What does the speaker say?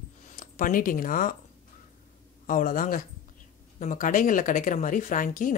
பண்ணிட்டீங்கன்னா அவ்வளோதாங்க. நம்ம கடைகளில் கிடைக்கிற மாதிரி ஃப்ராங்கி.